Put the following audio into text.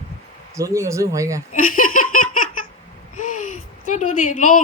ลุ้นยิ่งกว่าซื้อหวยไง ก็ดูดิโล่ง